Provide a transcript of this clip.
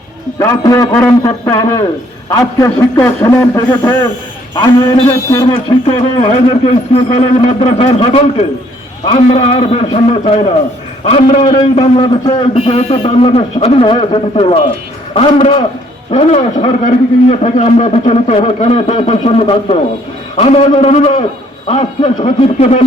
জাতীয়করণ করতে হবে। আজকে শিক্ষক সমাজ জেগেছে। আমি অনুরোধ করবো শিক্ষক এবং ভাইদেরকে, স্কুল, কলেজ, মাদ্রাসার সকলকে, আমরা আর বৈষম্য চাই না। আমরা আর এই বাংলাদেশে, যেহেতু বাংলাদেশ স্বাধীন হয়েছে দ্বিতীয়বার, আমরা কেন সরকারি ইয়ে থেকে আমরা বিচলিত হবে, কেন বৈষম্য থাকবো? আমাদের অনুরোধ, আজকে সচিবকে।